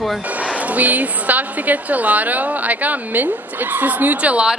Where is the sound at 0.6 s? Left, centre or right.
Right.